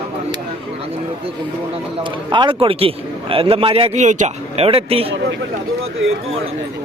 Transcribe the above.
ആടെ കൊടുക്കി. എന്താ മര്യാദക്ക് ചോദിച്ചാ? എവിടെ എത്തി?